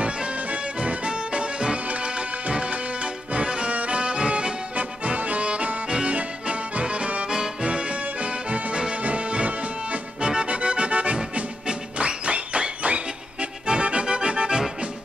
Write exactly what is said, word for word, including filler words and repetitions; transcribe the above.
(no speech)